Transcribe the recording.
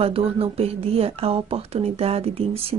Salvador não perdia a oportunidade de ensinar.